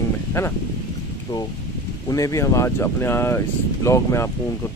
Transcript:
में, है ना। तो उन्हें भी हम आज अपने इस ब्लॉग में आपको उनको।